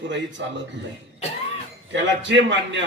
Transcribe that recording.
चालत नाही. त्याला जे मान्य.